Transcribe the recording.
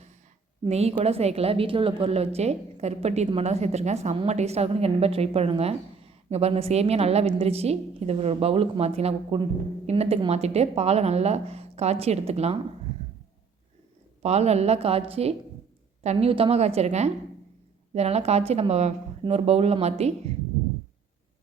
நெய் கூட சேர்க்கல, வீட்டில் உள்ள பொருளை வச்சே கருப்பட்டி இது மட்டும் தான் சேர்த்துருக்கேன். செம்ம டேஸ்ட்டாக இருக்கும்னு கண்டிப்பாக ட்ரை பண்ணுங்கள். இங்கே பாருங்கள், சேமியா நல்லா வெந்துருச்சு. இதை ஒரு பவுலுக்கு மாற்றிக்கலாம், கிண்ணத்துக்கு மாற்றிட்டு பாலை நல்லா காய்ச்சி எடுத்துக்கலாம். பால் நல்லா காய்ச்சி தண்ணி ஊற்றாம காய்ச்சிருக்கேன். இதை நல்லா காய்ச்சி நம்ம இன்னொரு பவுலில் மாற்றி.